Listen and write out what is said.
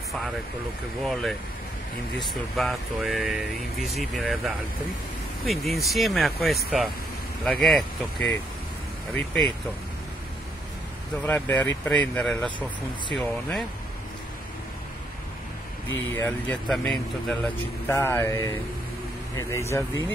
Fare quello che vuole indisturbato e invisibile ad altri. Quindi insieme a questo laghetto che, ripeto, dovrebbe riprendere la sua funzione di allietamento della città e dei giardini.